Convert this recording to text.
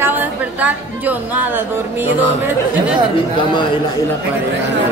Acabo de despertar, yo nada, dormido. Y la pareja.